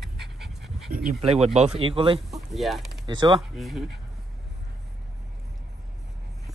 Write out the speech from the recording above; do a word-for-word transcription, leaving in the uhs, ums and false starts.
You play with both equally? Yeah. You sure? Mm-hmm.